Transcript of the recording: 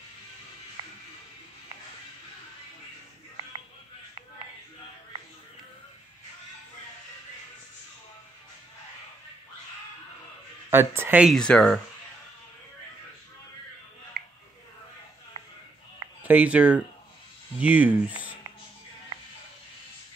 A taser. Taser use.